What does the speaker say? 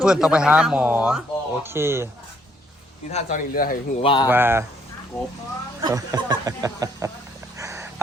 เพื่อนต้องไปหาหมอ โอเค นิทานซอนอีกเรื่องให้หูว่า ว่า กบ